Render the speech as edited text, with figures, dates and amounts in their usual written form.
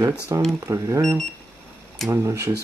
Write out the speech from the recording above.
5 ставим, проверяем. 0,06.